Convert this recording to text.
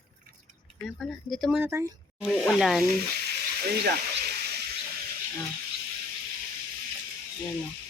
Ayan pala, dito muna tayo. Umuulan. Ayun. Ah. Ayan o.